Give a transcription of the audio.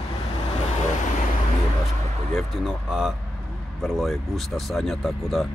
Dakle, nije baš tako jeftino, a vrlo je gusta sadnja, tako da